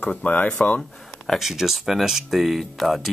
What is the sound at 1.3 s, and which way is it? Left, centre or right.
Speech, centre.